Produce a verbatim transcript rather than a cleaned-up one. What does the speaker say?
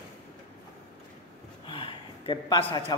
¿Qué pasa, chaval?